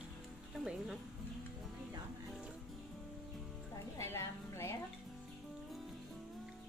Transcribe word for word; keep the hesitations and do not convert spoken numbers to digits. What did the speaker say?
Tráng miệng hả? Mấy giỏ mà ăn. Rồi cái này làm lẹ lắm.